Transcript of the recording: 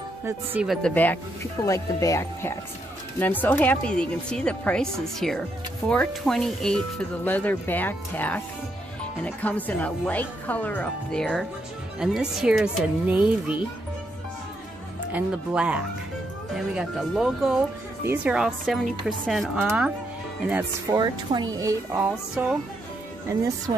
Let's see what the back, people like the backpacks. And I'm so happy that you can see the prices here. $428 for the leather backpack. And it comes in a light color up there. And this here is a navy and the black. Then we got the logo. These are all 70% off. And that's $428 also. And this one.